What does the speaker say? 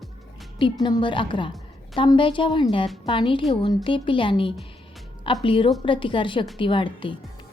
टीप number 11, तांब्याच्या भांड्यात पाणी ठेवून ते पिल्याने आपली रोगप्रतिकारशक्ती वाढते.